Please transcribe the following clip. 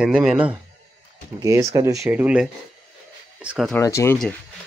सिंध में ना गैस का जो शेड्यूल है इसका थोड़ा चेंज है।